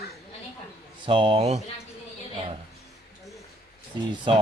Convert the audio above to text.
2 42